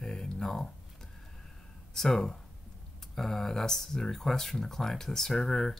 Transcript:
a null. So that's the request from the client to the server.